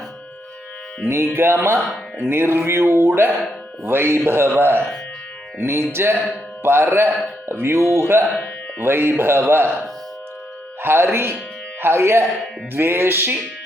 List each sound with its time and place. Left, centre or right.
1.0 s speech: right
10.8 s speech: right